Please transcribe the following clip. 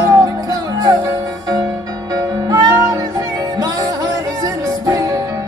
Me close. My heart is in a spin.